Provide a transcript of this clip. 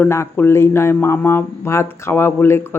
না করলেই নয়, মামা ভাত খাওয়া বলে।